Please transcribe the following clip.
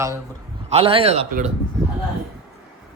आलं आहे का आपल्याकडं? आला आहे.